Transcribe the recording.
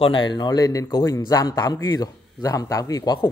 Con này nó lên đến cấu hình RAM 8 GB rồi, RAM 8 GB quá khủng.